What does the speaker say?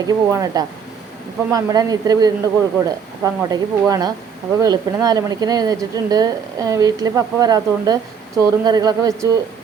പോവാണ് കേട്ടോ. ഇപ്പം മമ്മിയുടെ അനിയത്തിയുടെ വീടുണ്ട് കോഴിക്കോട്. അപ്പോൾ അങ്ങോട്ടേക്ക് പോവാണ്. അപ്പോൾ വെളുപ്പിന് 4 മണിക്ക് എഴുന്നേറ്റിട്ടുണ്ട്. വീട്ടിൽ പപ്പ വരാത്തതുകൊണ്ട് ചോറും കറികളൊക്കെ വെച്ചു.